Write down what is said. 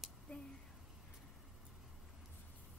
There.